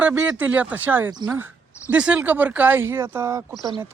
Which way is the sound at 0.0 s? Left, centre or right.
Centre.